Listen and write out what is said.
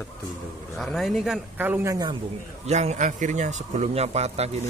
Seduluran. Karena ini kan kalungnya nyambung, yang akhirnya sebelumnya patah ini.